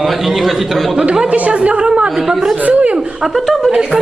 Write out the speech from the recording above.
И не хотите работать. Ну давайте сейчас для громады попрацюємо, а потом будет.